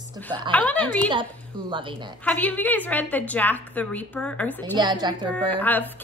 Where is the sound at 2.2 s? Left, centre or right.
Centre.